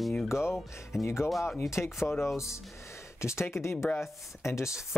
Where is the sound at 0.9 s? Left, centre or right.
Left.